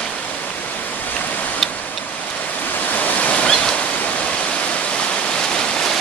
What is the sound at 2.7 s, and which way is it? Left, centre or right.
Waves, left.